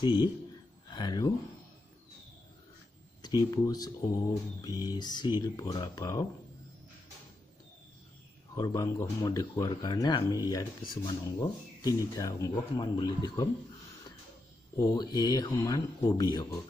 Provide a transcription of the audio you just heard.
C আৰু ত্ৰিভুজ OBCৰ পৰা পাওঁ। সৰ্বাংগসম দেখুওৱাৰ কাৰণে আমি ইয়াৰ কিছুমান অংগ, তিনিটা অংগ সমান বুলি দেখুৱাম। OA সমান OB হ'ব।